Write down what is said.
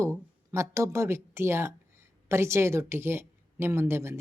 ಮತ್ತೊಬ್ಬ ವ್ಯಕ್ತಿಯ ಪರಿಚಯದೊಟ್ಟಿಗೆ ನಿಮ್ಮ ಮುಂದೆ ಬಂದಿದ್ದೀನಿ.